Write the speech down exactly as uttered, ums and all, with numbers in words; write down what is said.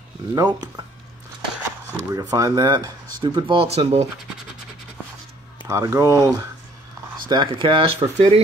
Nope. See if we can find that stupid vault symbol. Pot of gold. Stack of cash for fifty.